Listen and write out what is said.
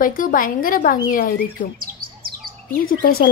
ഭയങ്കര ഭംഗിയായിരിക്കും. ഈ ചിത്രശലഭ.